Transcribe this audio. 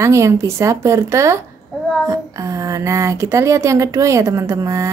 Yang bisa Nah, kita lihat yang kedua ya teman-teman.